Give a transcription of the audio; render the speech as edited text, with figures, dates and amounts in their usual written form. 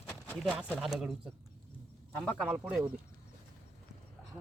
इथं असेल हा दगड उचल. थांबा का, मला पुढे येऊ दे.